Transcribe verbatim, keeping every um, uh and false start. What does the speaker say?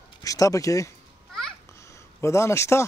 شته پکې ودانه شته.